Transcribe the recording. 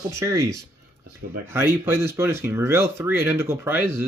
Cherries. Let's go back. How do you play this bonus game? Reveal 3 identical prizes.